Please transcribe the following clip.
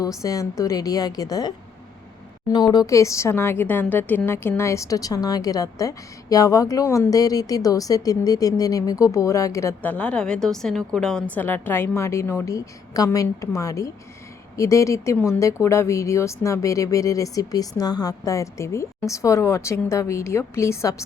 ದೋಸೆ ಅಂತೂ ರೆಡಿಯಾಗಿದೆ. ನೋಡೋಕೆ ಎಷ್ಟು ಚೆನ್ನಾಗಿದೆ ಅಂದರೆ ತಿನ್ನೋಕ್ಕಿನ್ನ ಎಷ್ಟು ಚೆನ್ನಾಗಿರತ್ತೆ. ಯಾವಾಗಲೂ ಒಂದೇ ರೀತಿ ದೋಸೆ ತಿಂದು ತಿಂದು ನಿಮಗೂ ಬೋರ್ ಆಗಿರುತ್ತಲ್ಲ, ರವೆ ದೋಸೆನೂ ಕೂಡ ಒಂದು ಸಲ ಟ್ರೈ ಮಾಡಿ ನೋಡಿ, ಕಮೆಂಟ್ ಮಾಡಿ. ಇದೇ ರೀತಿ ಮುಂದೆ ಕೂಡ ವೀಡಿಯೋಸ್ನ, ಬೇರೆ ಬೇರೆ ರೆಸಿಪೀಸ್ನ ಹಾಕ್ತಾ ಇರ್ತೀವಿ. Thanks for watching the video. Please.